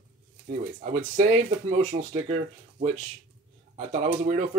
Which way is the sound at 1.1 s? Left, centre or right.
Right.